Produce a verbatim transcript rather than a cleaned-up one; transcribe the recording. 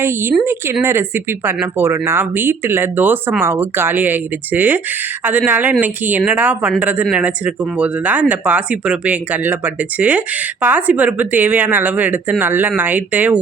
இன்றைக்கி என்ன ரெசிபி பண்ண போகிறோன்னா, வீட்டில் தோசை மாவு காலி ஆயிடுச்சு. அதனால இன்றைக்கி என்னடா பண்ணுறதுன்னு நினச்சிருக்கும் போது தான் இந்த பாசிப்பருப்பு என் கண்ணில் பட்டுச்சு. பாசிப்பருப்பு தேவையான அளவு எடுத்து நல்லா நைட்டே.